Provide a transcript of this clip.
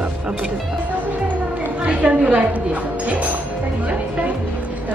I'll put it up. You can do like this, okay?